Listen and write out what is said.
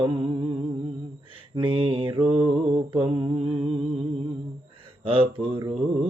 నీ రూపం అపురూపం.